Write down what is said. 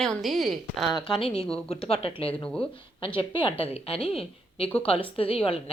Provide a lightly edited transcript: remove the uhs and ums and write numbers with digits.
ఉంది, కానీ నీకు గుర్తుపట్టట్లేదు నువ్వు అని చెప్పి అంటది. అని నీకు కలుస్తుంది ఇవాళ.